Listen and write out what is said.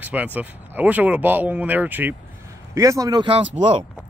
Expensive. I wish I would have bought one when they were cheap. You guys let me know in the comments below.